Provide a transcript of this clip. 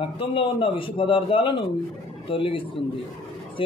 రక్తంలో ఉన్న విష పదార్థాలను తొలగిస్తుంది.